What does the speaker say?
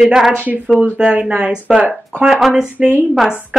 That actually feels very nice, but quite honestly, my